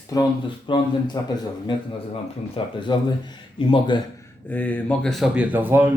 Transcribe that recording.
Z prądem trapezowym. Ja to nazywam prąd trapezowy i mogę sobie dowolny.